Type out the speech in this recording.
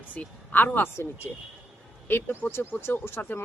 আরো আছে নিচে। এই পচে পচে ওর সাথে।